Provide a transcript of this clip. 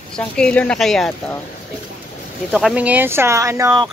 Isang kilo na kaya to? Dito kami ngayon sa ano,